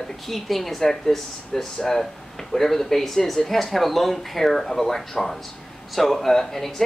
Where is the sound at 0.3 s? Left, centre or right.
Centre.